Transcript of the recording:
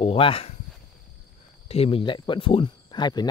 Ủ hoa thì mình lại vẫn phun 2,5.